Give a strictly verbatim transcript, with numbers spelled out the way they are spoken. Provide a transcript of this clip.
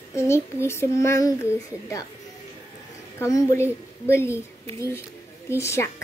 Ini perisa mangga sedap. Kamu boleh beli di di Shark.